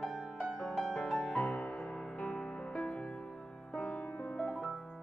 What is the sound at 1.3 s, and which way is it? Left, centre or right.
Music, left.